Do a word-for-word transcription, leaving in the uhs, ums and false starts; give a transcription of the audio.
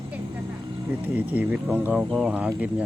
วิถีชีวิตของเขาก็หากินอย่าง